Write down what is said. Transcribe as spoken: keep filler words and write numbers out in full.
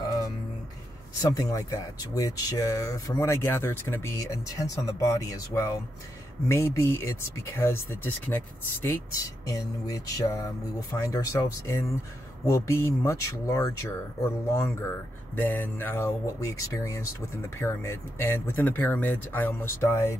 Um, something like that, which, uh, from what I gather, it's gonna be intense on the body as well. Maybe it's because the disconnected state in which, um, we will find ourselves in will be much larger or longer than, uh, what we experienced within the pyramid. And within the pyramid, I almost died.